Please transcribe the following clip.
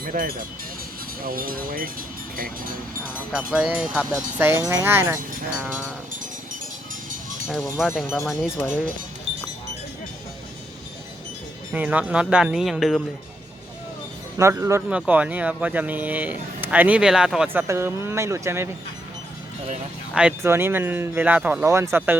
ไม่ได้แบบ เอาไว้แข่งเลย กลับไว้ขับแบบแซงง่ายๆหน่อย เออผมว่าแต่งประมาณนี้สวยเลย นี่น็อตด้านนี้ยังเดิมเลย น็อตรถเมื่อก่อนนี่ครับก็จะมีไอ้นี่เวลาถอดสเตอร์ไม่หลุดใช่ไหมพี่ อะไรนะ ไอ้ตัวนี้มันเวลาถอดล้อสเตอ